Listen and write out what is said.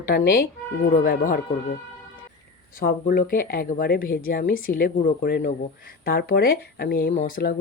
নেই, গুঁড়ো ব্যবহার করব। সবগুলোকে একবারে ভেজে আমি শিলে গুঁড়ো করে নেব। তারপরে আমি এই মশলাগুলো।